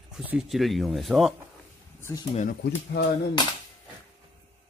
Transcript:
풋스위치를 이용해서 쓰시면 고주파는.